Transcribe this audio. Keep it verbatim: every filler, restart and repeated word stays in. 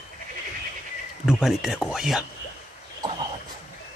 Duubaan itti dhaqu wayyaa.